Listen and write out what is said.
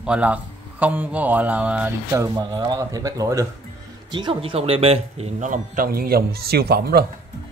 Gọi là không có gọi là điện từ mà các bác có thể bắt lỗi được. 9090 dB thì nó là một trong những dòng siêu phẩm rồi.